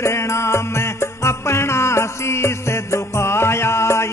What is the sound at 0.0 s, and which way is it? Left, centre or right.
Music, left.